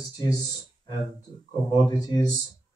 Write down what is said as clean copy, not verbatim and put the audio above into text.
And commodities.